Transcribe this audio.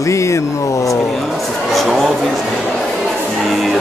Lino. As crianças, para os jovens, né? E